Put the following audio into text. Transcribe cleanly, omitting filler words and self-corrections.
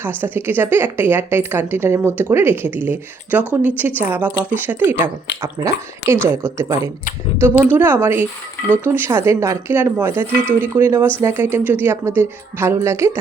খাস্তা থেকে যাবে একটা এয়ারটাইট কন্টেনারের মধ্যে করে রেখে দিলে। যখন ইচ্ছে চা বা কফির সাথে এটা আপনারা এনজয় করতে পারেন। তো বন্ধুরা, আমার এই নতুন স্বাদের নারকেল আর ময়দা দিয়ে তৈরি করে নেওয়া স্ন্যাক আইটেম যদি আপনাদের ভালো লাগে।